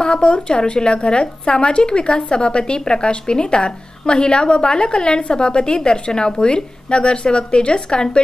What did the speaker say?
महापौर चारुशीला घरत, सामाजिक विकास सभापती प्रकाश पिनेदार, महिला व बालकल्याण सभापती दर्शना भोईर, नगरसेवक तेजस कानपिळे.